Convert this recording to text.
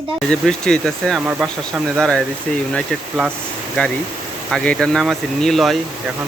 এই যে বৃষ্টি হইতেছে, আমার বাসার সামনে দাঁড়ায় দিছে ইউনাইটেড প্লাস গাড়ি। আগে এটার নাম আছে নিলয়, এখন।